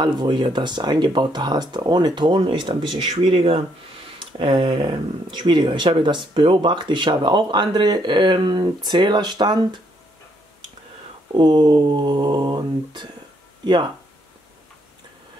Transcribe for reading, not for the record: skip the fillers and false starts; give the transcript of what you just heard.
Wo ihr das eingebaut hast, ohne Ton ist ein bisschen schwieriger. Ich habe das beobachtet, ich habe auch andere Zählerstand und ja.